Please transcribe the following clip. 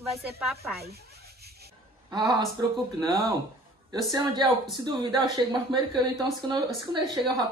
Vai ser papai. Ah, não se preocupe não. Eu sei onde é, se duvidar eu chego, mas primeiro que ele, então, quando ele chegar eu já